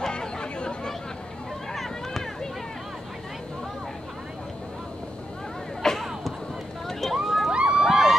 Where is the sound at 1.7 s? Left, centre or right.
Centre.